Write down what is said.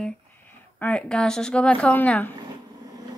Alright, guys, let's go back home now.